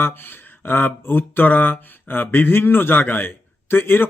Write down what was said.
উত্তরা, বিভিন্ন জায়গায়। তো এরকম।